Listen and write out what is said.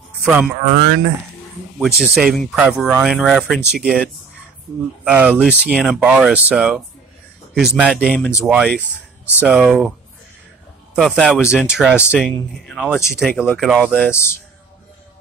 From Earn, which is Saving Private Ryan reference, you get Luciana Barroso, who's Matt Damon's wife. So, thought that was interesting, and I'll let you take a look at all this.